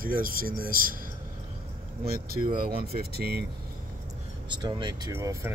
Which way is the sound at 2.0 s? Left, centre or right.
Right.